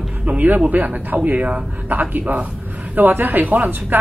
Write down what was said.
容易咧會俾人係偷嘢啊、打劫啊，又或者係可能出街。